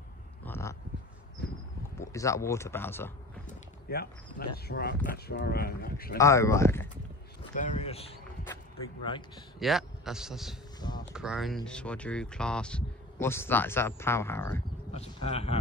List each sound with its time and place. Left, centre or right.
0.5 s a sound: centre
1.4 s a sound: left
2.0 s speech: centre
3.4 s speech: left
6.1 s speech: centre
7.5 s speech: left
9.6 s a man's voice: centre
14.9 s speech: left